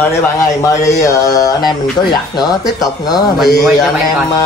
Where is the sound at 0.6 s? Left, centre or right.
Centre.